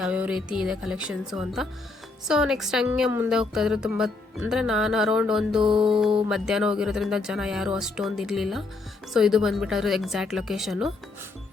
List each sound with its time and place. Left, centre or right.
0.0 s a woman's voice: centre
5.7 s music: centre
6.2 s a woman's voice: centre